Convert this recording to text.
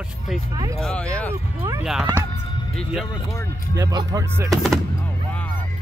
Facebook. Oh, yeah. Yeah. He's still recording? Yep, I'm part 6. Oh, wow.